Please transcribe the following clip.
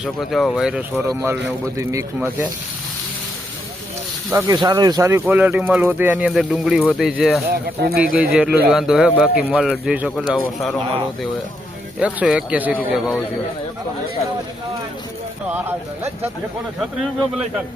શકો છો, વાયરસ વાળો માલ ને એવું બધું મિક્સમાં છે. બાકી સારી સારી ક્વોલિટી માલ હોતી, એની અંદર ડુંગળી હોતી છે, ઉગી ગઈ છે એટલો જ વાંધો છે. બાકી માલ જોઈ શકો છો, આવો સારો માલ હોતી હોય. 181 રૂપિયા ભાવ છે. 136 રૂપિયા.